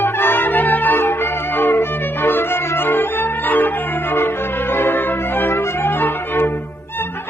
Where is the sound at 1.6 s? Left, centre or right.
Left.